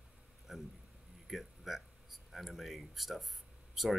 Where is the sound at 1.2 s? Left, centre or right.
Centre.